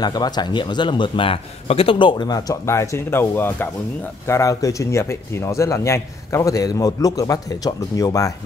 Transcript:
Là các bác trải nghiệm nó rất là mượt mà. Và cái tốc độ để mà chọn bài trên cái đầu cảm ứng karaoke chuyên nghiệp ấy thì nó rất là nhanh. Các bác có thể một lúc các bác thể chọn được nhiều bài.